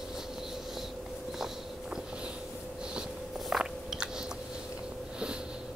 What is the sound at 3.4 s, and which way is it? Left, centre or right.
Biting, centre.